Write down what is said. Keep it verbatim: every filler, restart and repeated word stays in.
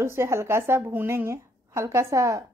उसे हल्का सा भूनेंगे, हल्का सा।